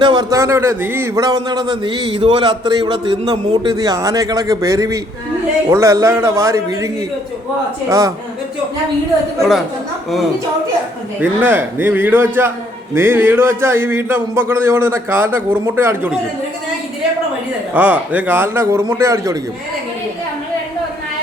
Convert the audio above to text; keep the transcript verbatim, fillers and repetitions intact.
വർത്താനം ഇവിടെ നീ ഇവിടെ വന്നിടന്ന് നീ ഇതുപോലെ അത്രയും ഇവിടെ തിന്ന് മൂട്ടി നീ ആനയെ കണക്ക് പെരുവി ഉള്ള എല്ലാം കൂടെ വാരി വിഴുങ്ങി. ഓ ശരി. ആ. ഞാൻ വീട് വെച്ചപ്പോ എവിടെ? ഉം. ചവിട്ടി ഇറക്കണ്ടേ? പിന്നെ നീ വീട് വെച്ച നീ വീട് വെച്ചാ ഈ വീടിന്റെ മുമ്പൊക്കെ ഇവിടെ നിന്റെ കാലിന്റെ കുറുമുട്ട അടിച്ചോടിക്കും. നിനക്ക് ഞാൻ ഇതിലേ കൂടെ വഴി തരാം. ആ, നീ കാലിന്റെ കുറുമുട്ട അടിച്ചോടിക്കും. നമ്മൾ രണ്ടും ഒന്നായ.